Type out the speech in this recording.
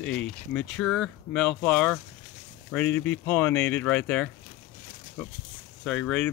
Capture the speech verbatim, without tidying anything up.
A mature male flower ready to be pollinated right there. Oh, sorry, ready to